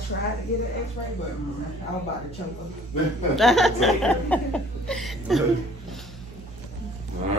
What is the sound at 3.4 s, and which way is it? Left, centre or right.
Chuckle, centre.